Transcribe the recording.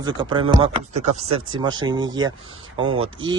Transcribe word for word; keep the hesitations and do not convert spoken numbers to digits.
Музика, преміум акустика, все в цій машині є. От. І